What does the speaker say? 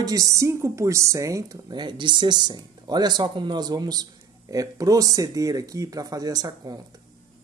De 5%, né, de 60. Olha só como nós vamos proceder aqui para fazer essa conta.